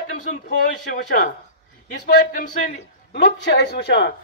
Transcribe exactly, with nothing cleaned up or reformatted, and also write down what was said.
تٔمۍ سُنٛد فوج چھِ وٕچھان، یِتھ پٲٹھۍ تٔمۍ سٕنٛدۍ لُکھ چھِ أسۍ وٕچھان۔